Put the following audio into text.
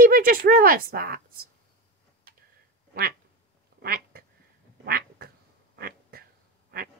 I just realised that. Whack, whack, whack, whack, whack.